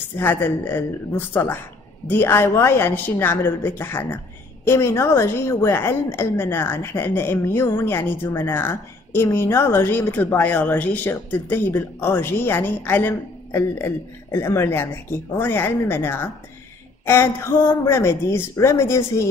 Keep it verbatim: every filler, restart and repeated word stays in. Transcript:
هذا المصطلح D I Y يعني شيء بنعمله بالبيت لحالنا. Immunology هو علم المناعة. نحن قلنا immune يعني ذو مناعة، immunology مثل biology شيء بتنتهي بال ogy، يعني علم ال ال الأمر اللي عم نحكيه. هون علم المناعة. And home remedies، remedies هي.